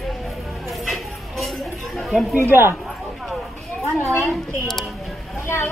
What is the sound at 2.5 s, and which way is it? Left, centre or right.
Speech, right.